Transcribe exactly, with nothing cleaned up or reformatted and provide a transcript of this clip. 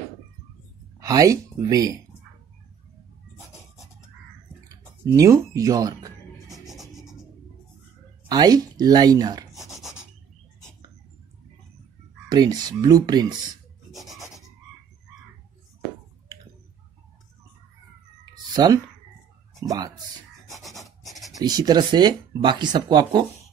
Highway, New York, eyeliner, prints, blue prints, sun baths. तो इसी तरह से बाकी सबको आपको।